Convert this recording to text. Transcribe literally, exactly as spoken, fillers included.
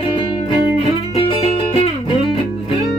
(no speech)